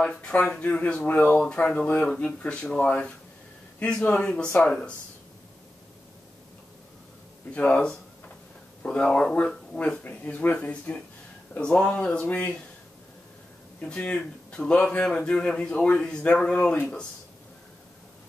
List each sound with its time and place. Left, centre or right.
0.0 s speech: centre
7.5 s speech: centre
10.0 s speech: left
13.7 s speech: centre